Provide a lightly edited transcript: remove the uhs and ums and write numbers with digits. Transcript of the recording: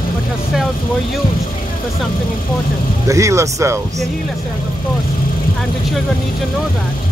But her cells were used for something important. The HeLa cells. The HeLa cells, of course. And the children need to know that.